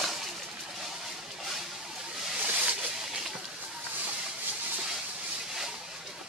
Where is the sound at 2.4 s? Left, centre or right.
Right.